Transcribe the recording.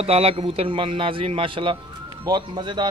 आला कबूतर नाज़रीन, माशाल्लाह बहुत मज़ेदार।